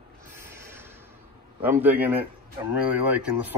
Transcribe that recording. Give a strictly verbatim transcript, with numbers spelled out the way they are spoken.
I'm digging it. I'm really liking the